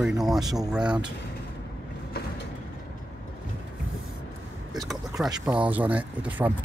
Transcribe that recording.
Very nice all round. It's got the crash bars on it with the front